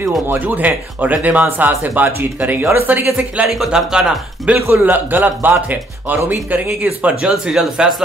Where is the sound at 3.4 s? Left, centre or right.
Centre.